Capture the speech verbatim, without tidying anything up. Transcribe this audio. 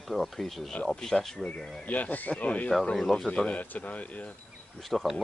Well, Peter's Uh, obsessed with uh, Yes, oh, he'll probably He loves it, doesn't he? be there tonight, yeah. You're stuck on.